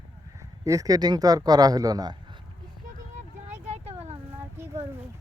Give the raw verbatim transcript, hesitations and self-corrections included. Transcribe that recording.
Skating তো আর করা হলো না। স্কেটিং এর জায়গায় তো বললাম না, আর কি করবো।